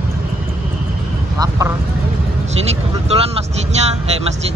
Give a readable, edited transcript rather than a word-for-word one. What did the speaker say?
Lapar. Sini kebetulan masjidnya.